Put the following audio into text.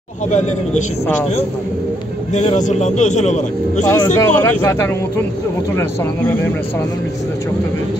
Haberleri bile çıkmıştı. Sağ olsunlar. Neler hazırlandı özel olarak? Özel istek var Özel olarak mıydı? zaten Umut'un restoranları ve benim restoranlarım ikisi de çok tabii.